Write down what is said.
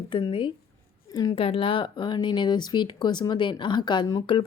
ఇంకా అలా నేను ఏదో స్వీట్ కోసమో కాదు, ముక్కలు.